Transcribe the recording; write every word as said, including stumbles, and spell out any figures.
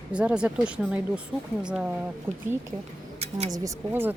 І зараз я точно знайду сукню за копійки е, з віскози.